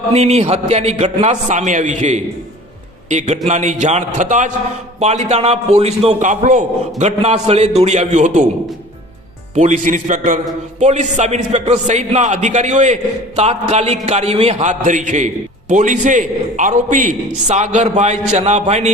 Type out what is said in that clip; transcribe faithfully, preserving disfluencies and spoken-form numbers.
પત્નીની હત્યાની ઘટના સામે આવી છે. એ ઘટનાની જાણ થતાં જ પાલીતાણા પોલીસનો કાફલો ઘટના સ્થળે દોડી આવ્યો હતો. Police inspector, police sub inspector સહિતના અધિકારીઓએ તાત્કાલિક કાર્યવાહી હાથ ધરી છે. પોલીસે આરોપી સાગરભાઈ ચનાભાઈની.